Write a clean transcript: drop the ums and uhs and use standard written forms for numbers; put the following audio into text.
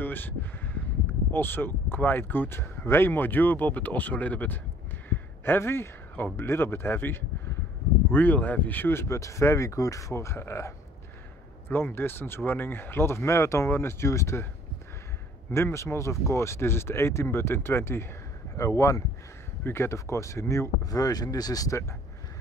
Shoes, also quite good, way more durable, but also a little bit heavy, or a little bit heavy, real heavy shoes, but very good for long distance running. A lot of marathon runners use the Nimbus models, of course. This is the 18, but in 21 we get of course the new version. This is the